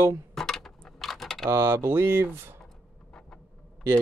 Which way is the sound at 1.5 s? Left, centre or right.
Right.